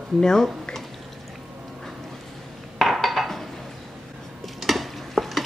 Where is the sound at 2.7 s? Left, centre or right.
Centre.